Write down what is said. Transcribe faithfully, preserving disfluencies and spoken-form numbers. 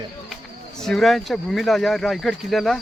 शिवरायांच्या भूमीला, या रायगड किल्ल्याला.